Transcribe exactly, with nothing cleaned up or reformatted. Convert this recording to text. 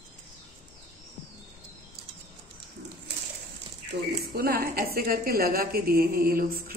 तो इसको ना ऐसे करके लगा के दिए हैं ये लोग स्क्रू।